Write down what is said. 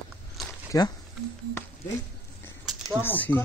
क्या? You see.